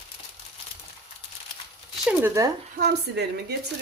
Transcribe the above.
Şimdi de hamsilerimi getiriyorum.